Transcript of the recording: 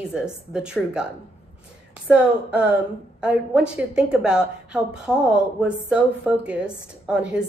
Jesus, the true God. So I want you to think about how Paul was so focused on his